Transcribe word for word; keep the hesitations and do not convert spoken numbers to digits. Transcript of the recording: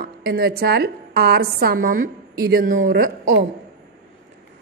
എന്ന് വെച്ചാൽ ആർ സമം ഇരുന്നൂറ് ഓം.